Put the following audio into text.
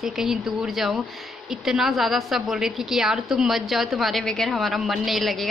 कहीं दूर जाऊं। इतना ज़्यादा सब बोल रही थी कि यार तुम मत जाओ, तुम्हारे बगैर हमारा मन नहीं लगेगा।